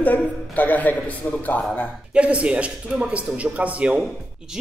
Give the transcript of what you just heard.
Deve cagar regra por cima do cara, né? E acho que assim, acho que tudo é uma questão de ocasião e de